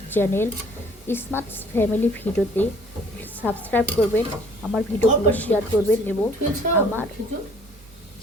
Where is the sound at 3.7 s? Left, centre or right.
Centre.